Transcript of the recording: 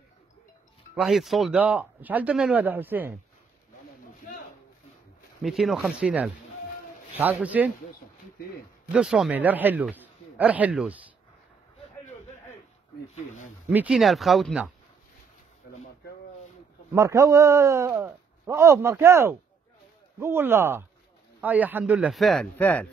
راح يتصولدا. شحال درنا له هذا حسين؟ 250 الف. شحال حسين؟ 200 mille. ارحل اللوز، ارحل اللوز. 200 الف خاوتنا. ماركاو رؤوف، ماركاو قول والله. هيا الحمد لله. فال فال.